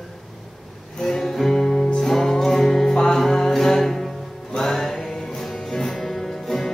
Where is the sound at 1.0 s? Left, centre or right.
Centre.